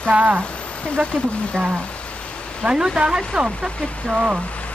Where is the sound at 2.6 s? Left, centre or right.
Centre.